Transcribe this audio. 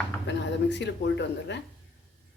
இப்போ நான் அதை மிக்சியில் போட்டுட்டு வந்துடுறேன்.